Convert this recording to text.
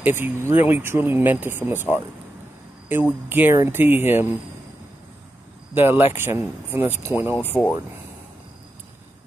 If he really, truly meant it from his heart, it would guarantee him the election from this point on forward.